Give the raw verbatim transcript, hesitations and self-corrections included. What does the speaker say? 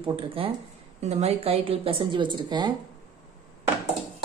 போட்டிருக்கேன். இந்த மாதிரி கைட்டில் பிசைஞ்சு வச்சுருக்கேன்.